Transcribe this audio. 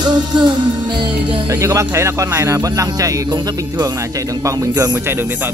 Đấy, như các bác thấy là con này là vẫn đang chạy công suất bình thường này, chạy đường quang bình thường và chạy đường điện thoại.